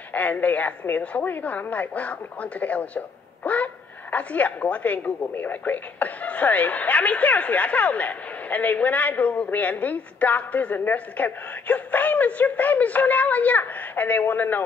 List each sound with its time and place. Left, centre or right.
0.1 s speech: left